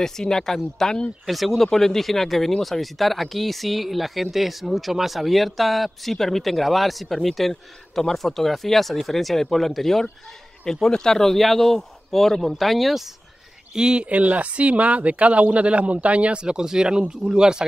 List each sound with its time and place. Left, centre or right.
0.0 s speech: centre
1.2 s speech: centre
13.7 s speech: centre
14.0 s speech: right